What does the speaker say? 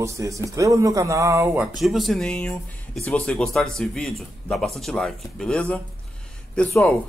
Você se inscreva no meu canal, ative o sininho e se você gostar desse vídeo, dá bastante like, beleza? Pessoal,